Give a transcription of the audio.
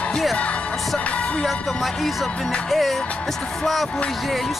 Yeah, I'm sucking free, I throw my ease up in the air. It's the Fly Boys, yeah, you.